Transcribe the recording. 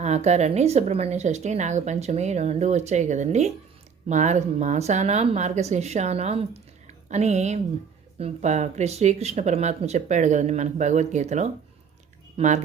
ఆకారాన్ని సుబ్రహ్మణ్య షష్ఠి, నాగపంచమి రెండు వచ్చాయి కదండి. మాసానాం మార్గశిష్యానాం అని శ్రీకృష్ణ పరమాత్మ చెప్పాడు కదండి మనకు భగవద్గీతలో.